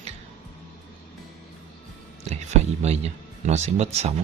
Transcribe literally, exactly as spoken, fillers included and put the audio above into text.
Đây, file image nhé, nó sẽ mất sóng.